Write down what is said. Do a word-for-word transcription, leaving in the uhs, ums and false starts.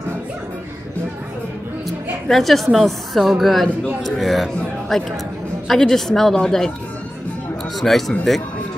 That just smells so good. Yeah. Like, I could just smell it all day. It's nice and thick.